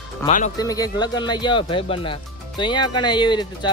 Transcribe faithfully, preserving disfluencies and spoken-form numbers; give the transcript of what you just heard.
માનો કે તમે કંઈક લગ્નમાં ગયા હોય ભાઈબંધના, તો અહીંયા કણે એવી રીતે.